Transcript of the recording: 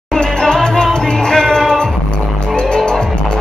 Put it all on me, girl.